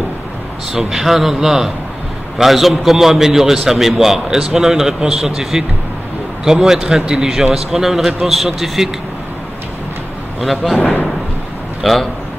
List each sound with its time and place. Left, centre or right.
0.7 s a man's voice: centre
10.4 s a man's voice: centre
11.8 s a man's voice: centre